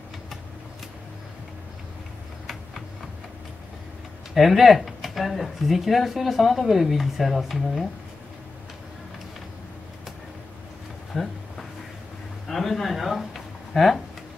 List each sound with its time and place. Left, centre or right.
4.3 s speech: centre
11.1 s speech: centre
12.4 s a sound: centre